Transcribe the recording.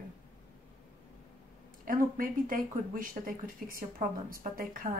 And look, maybe they could wish that they could fix your problems, but they can't.